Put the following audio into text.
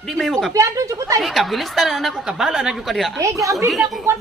Di mahimo, Kap. Kumpiyado jud ko, tay. Di, Kap, gilista na nako, Kap. Bahala na jud ka diha. Di, ang bigla akong kwarta.